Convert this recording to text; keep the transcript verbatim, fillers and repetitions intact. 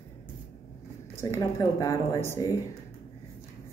It's like an uphill battle, I see.